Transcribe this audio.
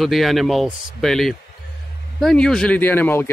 the animal's belly. Then usually the animal